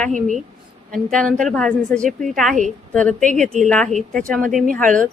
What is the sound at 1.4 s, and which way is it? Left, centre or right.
A woman's voice, centre.